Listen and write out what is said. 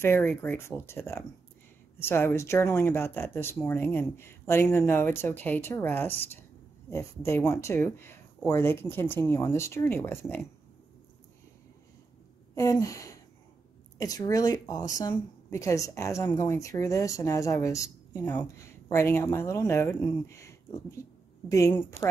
Very grateful to them. So I was journaling about that this morning and letting them know it's okay to rest if they want to, or they can continue on this journey with me. And it's really awesome because as I'm going through this and as I was, writing out my little note and being